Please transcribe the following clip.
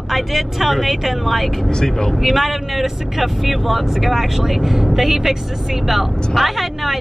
I did tell Nathan, like, seatbelt. You might have noticed a few vlogs ago actually, that he fixed his seatbelt. I had no